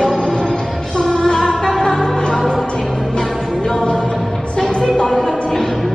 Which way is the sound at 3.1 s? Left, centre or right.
Centre.